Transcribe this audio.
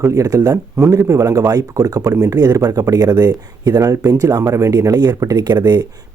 இடத்தில்தான் முன்னுரிமை வழங்க வாய்ப்பு கொடுக்கப்படும் என்று எதிர்பார்க்கப்படுகிறது. இதனால் பெஞ்சில் அமர வேண்டிய நிலை ஏற்பட்டிருக்கிறது.